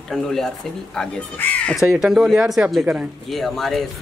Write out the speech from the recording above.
टंडो अल्लाहयार से भी आगे से। अच्छा, ये टंडो अलियार से आप लेकर आए? ये हमारे।